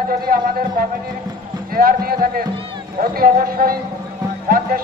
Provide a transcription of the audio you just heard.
যদি আমাদের কমিটির চেয়ার নিয়ে থাকেন অতি অবশ্যই মঞ্চের।